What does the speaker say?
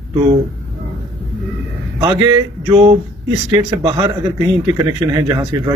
तो आगे जो इस स्टेट से बाहर अगर कहीं इनके कनेक्शन हैं जहां से ड्रग।